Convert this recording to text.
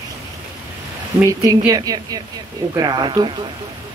Miting je u gradu.